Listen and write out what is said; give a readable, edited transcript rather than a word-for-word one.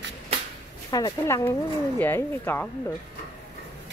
Hay là cái lăng nó dễ, cái cọ cũng được.